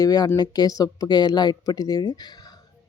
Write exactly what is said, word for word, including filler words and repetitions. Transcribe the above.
ಅನ್ನಕ್ಕೆ ಸೊಪ್ಪಿಗೆ ಎಲ್ಲ ಇಟ್ಬಿಟ್ಟಿದ್ದೀವಿ.